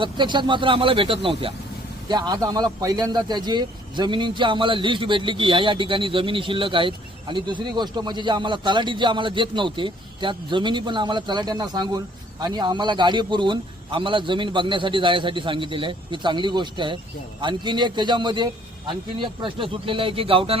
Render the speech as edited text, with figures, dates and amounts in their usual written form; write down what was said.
प्रत्यक्षात मात्र आम्हाला भेटत नव्हत्या त्या. आज आम्हाला पहिल्यांदा त्याची जमिनींची आम्हाला लिस्ट भेटली की ह्या या ठिकाणी जमिनी शिल्लक आहेत. आणि दुसरी गोष्ट म्हणजे जे आम्हाला तलाठी जे आम्हाला देत नव्हते, त्या जमिनी पण आम्हाला तलाट्यांना सांगून आणि आम्हाला गाडी पुरवून आम्हाला जमीन बघण्यासाठी जायसाठी सांगितलेलं आहे. ही चांगली गोष्ट आहे. आणखीन एक त्याच्यामध्ये आणखीन एक प्रश्न सुटलेला आहे की गावठाण.